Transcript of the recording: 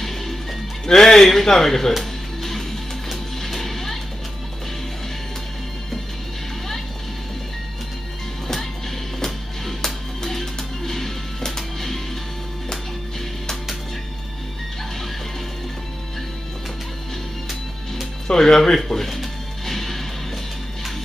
Ei, mitä meikä se? Se oli vielä whiff punish.